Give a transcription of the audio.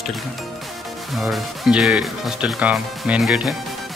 Hostel का। और ये हॉस्टल का मेन गेट है।